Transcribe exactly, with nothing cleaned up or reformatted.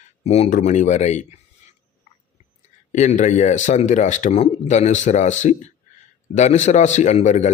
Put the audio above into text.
மூன்று மணி வரை. இன்றைய சந்திராஷ்டமம் தனுசு ராசி. தனுசு ராசி அன்பர்கள்.